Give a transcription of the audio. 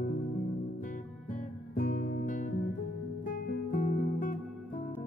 (no speech)